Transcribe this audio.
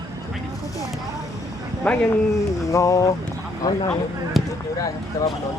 แม็กยังงอ มันได้ ดูได้ครับแต่ว่ามันโดน